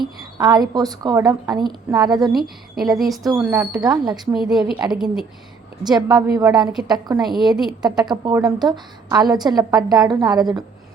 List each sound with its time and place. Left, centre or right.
0.0 s a woman's voice: centre
2.3 s a woman's voice: centre
3.8 s a woman's voice: centre
4.4 s a woman's voice: centre
5.8 s a woman's voice: centre
7.2 s a woman's voice: centre
7.8 s a woman's voice: centre